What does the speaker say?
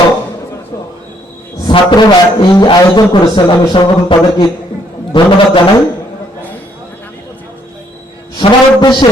ছাত্ররা এই আয়োজন করেছেন, আমি সর্বপ্রথম তাদেরকে ধন্যবাদ জানাই। সবার উদ্দেশ্যে।